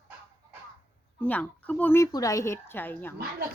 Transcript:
หยังคือบ่มีผู้ใดเฮ็ดใช่หยัง